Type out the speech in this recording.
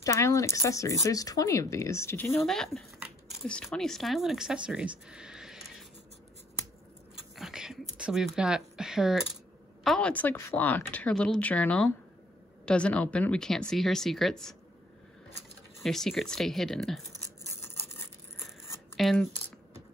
Style and accessories. There's 20 of these. Did you know that? There's 20 style and accessories. Okay, so we've got her, oh, it's like flocked. Her little journal doesn't open. We can't see her secrets. Your secrets stay hidden. And